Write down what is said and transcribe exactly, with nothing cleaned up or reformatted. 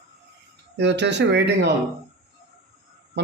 ఇది వచ్చేసి waiting hall.